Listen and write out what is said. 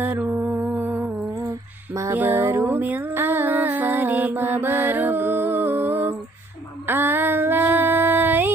Mabruk Alfa mabruk.